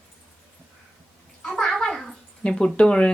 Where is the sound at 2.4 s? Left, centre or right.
Centre.